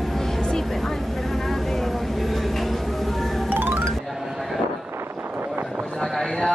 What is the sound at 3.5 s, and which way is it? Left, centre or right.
Music, right.